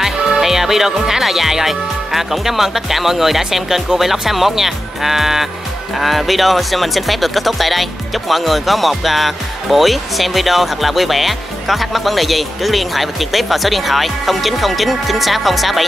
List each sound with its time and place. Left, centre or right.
0.0 s speech: centre